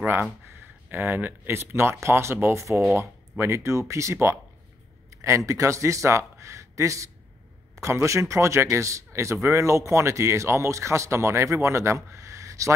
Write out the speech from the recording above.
Ground, and it's not possible for when you do PCBot. And because this conversion project is a very low quantity, it's almost custom on every one of them. It's